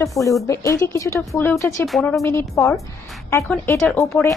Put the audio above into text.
ফুলে উঠবে। এই যে কিছুটা ফুলে উঠেছে 15 মিনিট পর। এখন এটার ওপরে